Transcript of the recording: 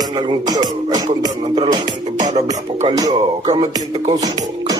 En algún club, escondernos entre la gente para hablar poca loca. Me tiente con su boca.